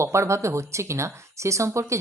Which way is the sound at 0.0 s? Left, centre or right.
Right.